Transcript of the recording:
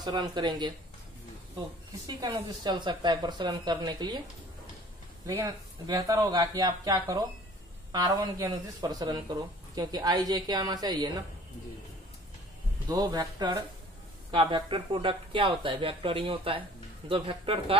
प्रसरण करेंगे तो किसी का अनुदिश चल सकता है प्रसरण करने के लिए, लेकिन बेहतर होगा कि आप क्या करो, R1 के अनुदिश प्रसरण करो, क्योंकि आई जे के आना चाहिए ना। दो वेक्टर का वेक्टर प्रोडक्ट क्या होता है, वेक्टर ही होता है। दो वेक्टर का।